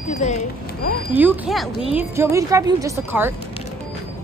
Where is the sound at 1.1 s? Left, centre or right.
Centre.